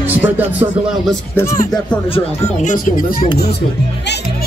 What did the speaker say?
Spread that circle out. Let's move that furniture out. Come on, let's go, let's go, let's go.